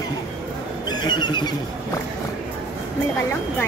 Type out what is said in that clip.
मैं निकाल रहा हूँ।